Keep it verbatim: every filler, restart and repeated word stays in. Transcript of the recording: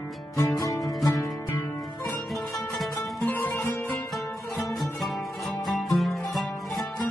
(no speech)